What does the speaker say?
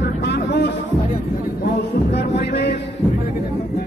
बहुत सुंदर परिवेश।